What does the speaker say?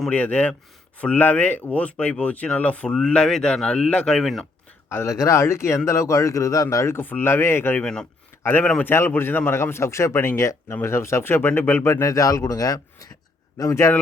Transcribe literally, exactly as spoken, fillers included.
முடியாது. ஃபுல்லாகவே ஓஸ் பைப்பை வச்சு நல்லா ஃபுல்லாகவே இதை நல்லா கழுவிடணும். அதில் இருக்கிற அழுக்கு எந்த அளவுக்கு அழுக்கு இருக்குதோ அந்த அழுக்கு ஃபுல்லாகவே கழுவிடணும். அதேமாதிரி நம்ம சேனல் பிடிச்சிருந்தா மறக்காமல் சப்ஸ்கிரைப் பண்ணிங்க. நம்ம சப் சப்ஸ்கிரைப் பண்ணிட்டு பெல் பட்டன் ஆள் கொடுங்க. நம்ம சேனல்.